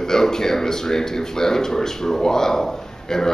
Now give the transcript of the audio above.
Without cannabis or anti-inflammatories for a while, and